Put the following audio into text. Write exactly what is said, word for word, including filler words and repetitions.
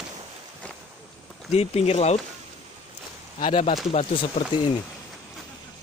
Di pinggir laut ada batu-batu seperti ini.